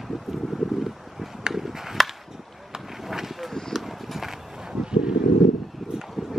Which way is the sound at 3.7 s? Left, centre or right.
Centre.